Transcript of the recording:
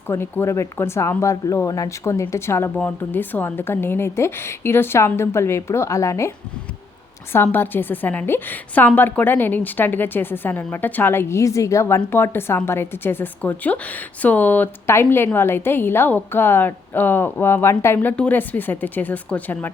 కూర పెట్టుకొని సాంబార్లో నంచుకొని తింటే చాలా బాగుంటుంది. సో అందుకని నేనైతే ఈరోజు చామదుంపలు వేపుడు అలానే సాంబార్ చేసేసానండి. సాంబార్ కూడా నేను ఇన్స్టెంట్గా చేసేసాను అనమాట. చాలా ఈజీగా వన్ పాట్ సాంబార్ అయితే చేసేసుకోవచ్చు. సో టైం లేని వాళ్ళైతే ఇలా ఒక వన్ టైంలో 2 రెసిపీస్ అయితే చేసేసుకోవచ్చు అనమాట.